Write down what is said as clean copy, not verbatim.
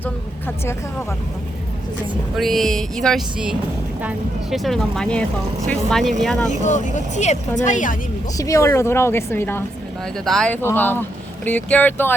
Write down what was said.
좀 가치가 큰 것 같다. 우리 이설 씨. 일단 실수를 너무 많이 해서 너무 많이 미안하고 이거 TF 저는 차이 아님 이거? 12월로 돌아오겠습니다. 나 이제 나의 소감. 우리 6개월 동안.